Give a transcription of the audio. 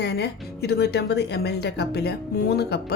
ഞാൻ 250 ml കപ്പിൽ 3 cup.